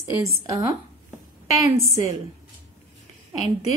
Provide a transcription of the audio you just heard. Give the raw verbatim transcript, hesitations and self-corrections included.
Is a pencil and this.